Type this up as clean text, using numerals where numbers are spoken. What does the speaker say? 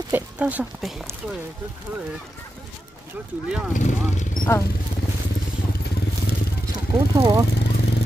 Bể tao sao bể. Ờ. Cú thôi.